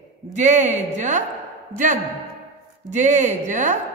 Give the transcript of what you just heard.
J J jug, J J.